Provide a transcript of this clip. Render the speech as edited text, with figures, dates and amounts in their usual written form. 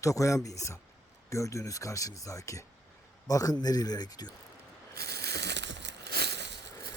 Koyan bir insan. Gördüğünüz karşınızdaki. Bakın nerelere gidiyor.